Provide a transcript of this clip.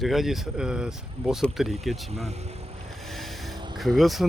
여러 가지 모습들이 있겠지만 그것은.